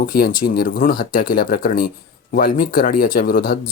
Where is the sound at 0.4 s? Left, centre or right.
Left.